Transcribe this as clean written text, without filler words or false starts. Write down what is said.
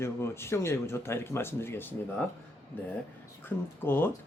실용적이고 좋다 이렇게 말씀드리겠습니다. 네, 큰 꽃.